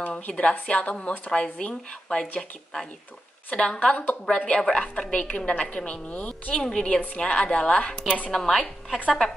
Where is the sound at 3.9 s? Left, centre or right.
Left.